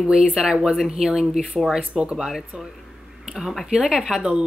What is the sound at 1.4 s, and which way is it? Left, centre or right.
Speech, centre.